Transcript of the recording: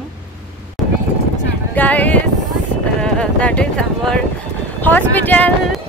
Guys, that is our hospital.